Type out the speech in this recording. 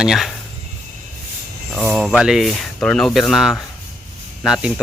Niya. Oh, bali turnover na natin to.